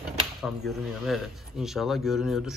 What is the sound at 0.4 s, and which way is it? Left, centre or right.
A man's voice, centre.